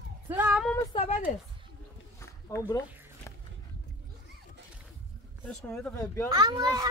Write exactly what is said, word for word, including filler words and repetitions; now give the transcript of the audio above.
چرا عمو مستبدست؟ اون برو. اسمه یه دقیقه بیار.